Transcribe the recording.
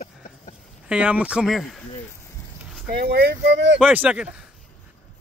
Hey, I'm gonna come here. Stay away from it. Wait a second.